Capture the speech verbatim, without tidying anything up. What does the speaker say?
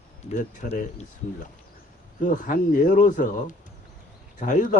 몇 차례 있습니다. 그 한 예로서 자유당.